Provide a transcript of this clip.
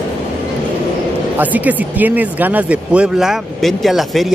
Así que si tienes ganas de Puebla, vente a la feria.